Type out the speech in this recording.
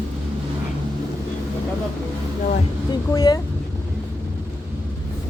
Давай. Dziękuję.